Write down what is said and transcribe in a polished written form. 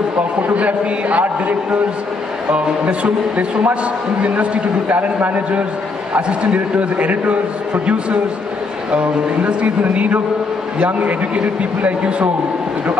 Photography, art directors, there's so much in the industry to do: talent managers, assistant directors, editors, producers. The industry is in the need of young, educated people like you. So.